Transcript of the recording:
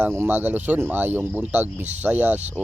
Umaga Luzon, maayong buntag Visayas.